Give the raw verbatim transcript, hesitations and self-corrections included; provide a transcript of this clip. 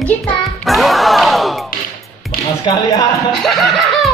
Juta. Mahal sekali ya.